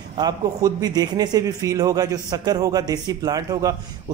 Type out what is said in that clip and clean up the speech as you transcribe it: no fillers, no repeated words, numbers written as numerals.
आपको खुद भी देखने से भी फील होगा, जो सकर होगा, देसी प्लांट होगा।